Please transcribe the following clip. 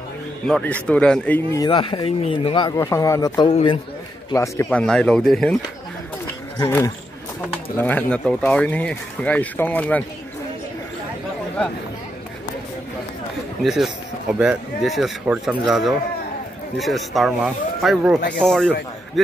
North East student, eimi na, eimi nungah gollhang a na tou uvin. Class kipan nailou ding hin. Langa na tou tauvin hi. Guys, come on, man. This is Obed. This is Horcham Jajo. This is Starmang. Hi, bro. How are you?